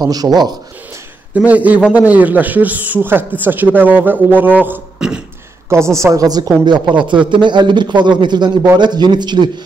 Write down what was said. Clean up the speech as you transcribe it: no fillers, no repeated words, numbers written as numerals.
Tanış olaq. Demək, eyvanda nə yerləşir? Su xətti çəkilib əlavə olaraq, qazın sayğacı, kombi aparatı. Demək, 51 kvadrat metrdən ibarət yeni tikili.